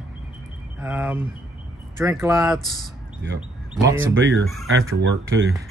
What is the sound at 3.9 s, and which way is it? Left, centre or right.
Speech, right.